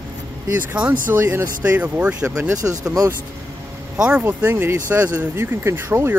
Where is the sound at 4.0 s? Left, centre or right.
Centre.